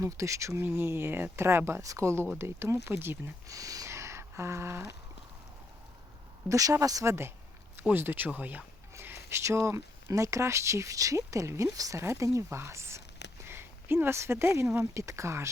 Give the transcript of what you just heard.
Що мені треба з колоди і тому подібне. Душа вас веде. Ось до чого я. Що найкращий вчитель, він всередині вас. Він вас веде, він вам підкаже.